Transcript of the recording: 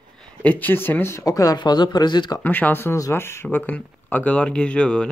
Etçilseniz o kadar fazla parazit kapma şansınız var. Bakın agalar geziyor böyle.